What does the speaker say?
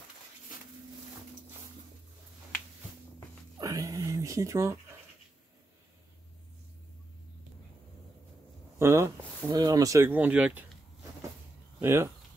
Allez, ici, toi. Voilà, on va ramasser avec vous en direct. Et là.